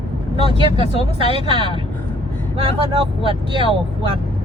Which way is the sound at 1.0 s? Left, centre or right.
Centre.